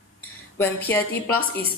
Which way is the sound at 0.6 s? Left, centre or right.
Centre.